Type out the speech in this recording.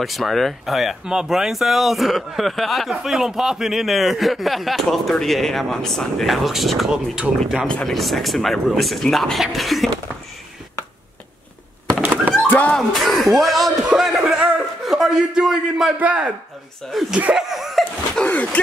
Look smarter? Oh yeah. My brain cells, I can feel them popping in there. 12:30 a.m. on Sunday. Alex just called me, told me Dom's having sex in my room. This is not happening. Dom, what on planet Earth are you doing in my bed? Having sex.